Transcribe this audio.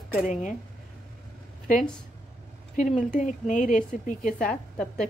करेंगे। फ्रेंड्स, फिर मिलते हैं एक नई रेसिपी के साथ, तब तक।